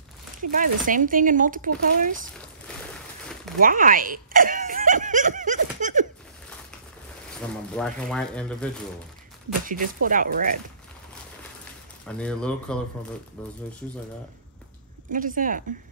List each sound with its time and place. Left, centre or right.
0.5 s speech: right
3.6 s snicker: right
7.3 s speech: centre
9.7 s speech: right
12.1 s speech: centre
15.1 s speech: right